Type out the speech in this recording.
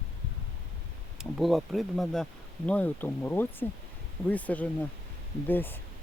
Була придбана мною у тому році, висаджена десь.